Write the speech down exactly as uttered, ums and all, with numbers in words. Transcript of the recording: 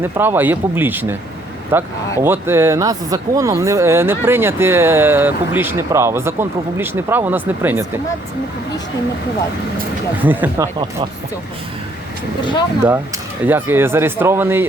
Право, а є публічне. Так? От е, нас законом не, е, не прийняте е, публічне право. Закон про публічне право у нас не прийнятий. Військкомат — це не публічний, не приватний. Ну, як давайте з цього. Це державна. Да. Як е, зареєстрований.